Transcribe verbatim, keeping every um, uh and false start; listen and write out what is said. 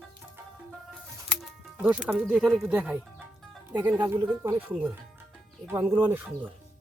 দর্শক, আমি যদি এখানে একটু দেখাই, দেখেন গাছগুলো কিন্তু অনেক সুন্দর, এই পানগুলো অনেক সুন্দর।